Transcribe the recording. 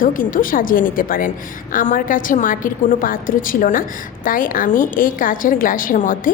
কিন্তু সাজিয়ে নিতে পারেন। আমার কাছে মাটির কোনো পাত্র ছিল না, তাই আমি এই কাচের গ্লাসের মধ্যে।